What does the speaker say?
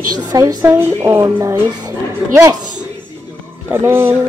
The safe zone or no? Yes!